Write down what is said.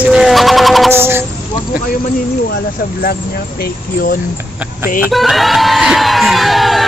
Huwag mo kayo maniniwala sa vlog niya. Fake yun. Fake.